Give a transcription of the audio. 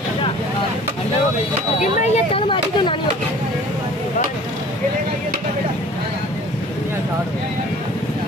ये चल मारी तो नानी।